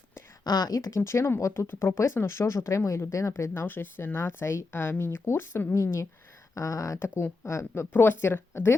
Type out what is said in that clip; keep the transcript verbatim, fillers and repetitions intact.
І таким чином, от тут прописано, що ж отримує людина, приєднавшись на цей міні-курс, міні таку простір.